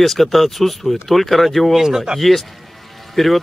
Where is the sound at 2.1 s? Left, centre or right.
Centre.